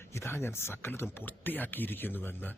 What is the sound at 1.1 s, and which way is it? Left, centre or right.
Speech, left.